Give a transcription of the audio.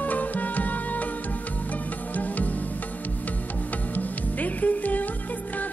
De câte ori pe stradă.